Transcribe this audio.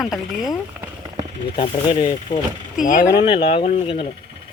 అంటావు ఇది? ఈ కంపరకాయలు వేసుకోవాలి. లాగునే ఉన్నాయి, లాగున్న గింజలు.